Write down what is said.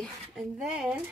And then